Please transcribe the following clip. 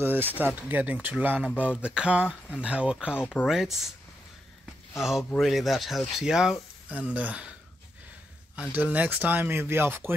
Start getting to learn about the car and how a car operates. I hope really that helps you out, and until next time, if you have questions.